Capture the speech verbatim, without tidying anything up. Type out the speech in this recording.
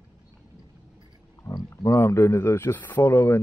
Um, what I'm doing is I was just following.